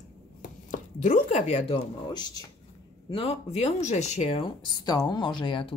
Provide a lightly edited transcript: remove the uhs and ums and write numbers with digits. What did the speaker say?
Druga wiadomość, no, wiąże się z tą, może ja tu